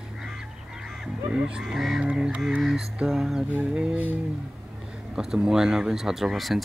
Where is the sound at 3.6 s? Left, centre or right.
Centre.